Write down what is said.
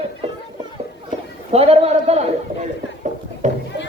सागर महाराज, चला.